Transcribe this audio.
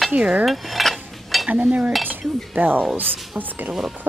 Here. And then there were two bells. Let's get a little closer.